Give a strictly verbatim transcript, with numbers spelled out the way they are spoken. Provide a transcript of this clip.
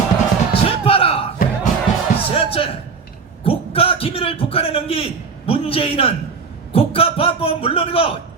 체포하라. 셋째, 국가 기밀을 북한에 넘긴 문재인은 국가보안법은 물론이고.